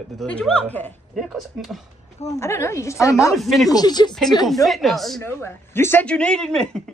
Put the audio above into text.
Did you walk here? Yeah, of course. I don't know, you just turned up. I'm a man of Pinnacle Fitness. You just turned up out of nowhere. You said you needed me.